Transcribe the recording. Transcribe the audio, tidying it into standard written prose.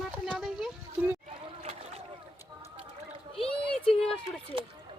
একটা নাও দেখি তুমি। এই চিংড়ি মাছ পড়েছে।